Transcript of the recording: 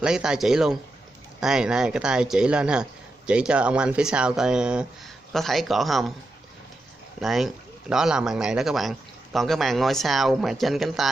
Lấy tay chỉ luôn. Đây này, cái tay chỉ lên ha, chỉ cho ông anh phía sau coi có thấy cổ không. Đấy, đó là màn này đó các bạn. Còn cái màn ngôi sao mà trên cánh tay.